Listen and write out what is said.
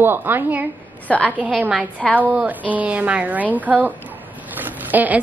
Well, on here, so I can hang my towel and my raincoat. And as